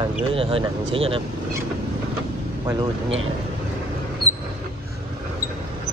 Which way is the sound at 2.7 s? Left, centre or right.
Centre.